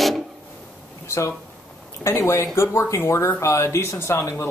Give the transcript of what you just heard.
So anyway, good working order, decent sounding little